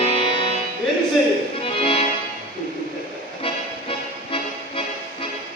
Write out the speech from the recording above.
Değil mi Seyit?